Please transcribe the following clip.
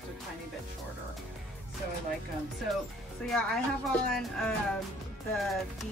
A tiny bit shorter. So I like them. So yeah, I have on the